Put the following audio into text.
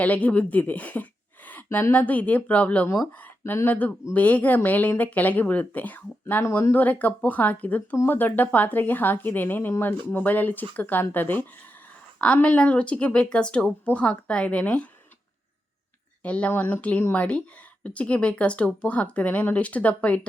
ಕೆಳಗೆ ಬಿದ್ದಿದೆ. ನನ್ನದು ಇದೇ ಪ್ರಾಬ್ಲಮ್ಮು, ನನ್ನದು ಬೇಗ ಮೇಲೆಯಿಂದ ಕೆಳಗೆ ಬೀಳುತ್ತೆ. ನಾನು 1.5 ಕಪ್ಪು ಹಾಕಿದ್ದು, ತುಂಬ ದೊಡ್ಡ ಪಾತ್ರೆಗೆ ಹಾಕಿದ್ದೇನೆ, ನಿಮ್ಮ ಮೊಬೈಲಲ್ಲಿ ಚಿಕ್ಕ ಕಾಣ್ತದೆ. ಆಮೇಲೆ ನಾನು ರುಚಿಗೆ ಬೇಕಷ್ಟು ಉಪ್ಪು ಹಾಕ್ತಾ ಇದ್ದೇನೆ. ಎಲ್ಲವನ್ನು ಕ್ಲೀನ್ ಮಾಡಿ ರುಚಿಗೆ ಬೇಕಷ್ಟು ಉಪ್ಪು ಹಾಕ್ತಿದ್ದೇನೆ. ನೋಡಿ ಎಷ್ಟು ದಪ್ಪ ಇಟ್ಟು.